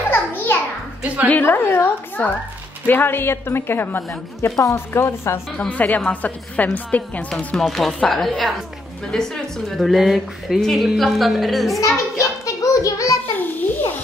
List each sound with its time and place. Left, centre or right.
0.1 s a sound: left
1.0 s a woman's voice: right
1.4 s a woman's voice: left
5.7 s a woman's voice: left
7.5 s a woman's voice: centre
12.4 s music: left
13.4 s a sound: left